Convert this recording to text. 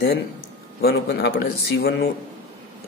Than one upon આપણે C વનનું.